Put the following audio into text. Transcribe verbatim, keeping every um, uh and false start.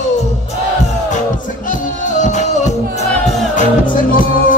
Say oh. Say oh.